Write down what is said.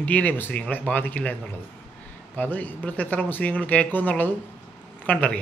ഇന്ത്യയിലെ മുസ്ലിങ്ങളെ ബാധിക്കില്ല എന്നുള്ളത്. അപ്പോൾ അത് ഇവിടുത്തെ എത്ര മുസ്ലിങ്ങൾ കേൾക്കുമെന്നുള്ളത് കണ്ടറിയാം.